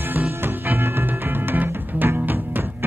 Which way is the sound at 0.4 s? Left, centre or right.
Right.